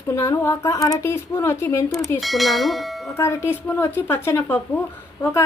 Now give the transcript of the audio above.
ఒక అర tea spoon వచ్చి మెంతులు తీసుకున్నాను. ఒక అర టీ స్పూన్ వచ్చి పచ్చెనపప్పు, ఒక